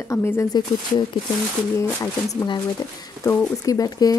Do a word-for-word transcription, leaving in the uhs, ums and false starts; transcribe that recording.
Amazon से कुछ kitchen के लिए आइटम्स मंगाए हुए थे, तो उसकी बैठ के।